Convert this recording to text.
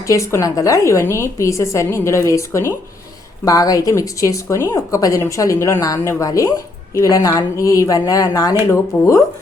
చేసుకున్నాం కదా, ఇవన్నీ పీసెస్ అన్నీ ఇందులో వేసుకొని బాగా అయితే మిక్స్ చేసుకొని ఒక 10 నిమిషాలు ఇందులో నాననివ్వాలి. ఇవన్నీ నానేలోపు.